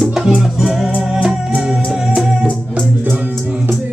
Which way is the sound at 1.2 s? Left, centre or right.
Right.